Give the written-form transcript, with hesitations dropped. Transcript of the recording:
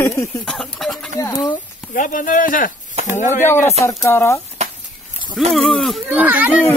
ಇದು ಮೋದಿ ಅವರ ಸರ್ಕಾರ.